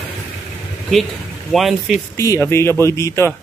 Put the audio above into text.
Click 150 available dito.